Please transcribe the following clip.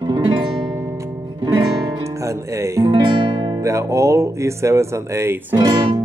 And A. They are all E7s and A. So.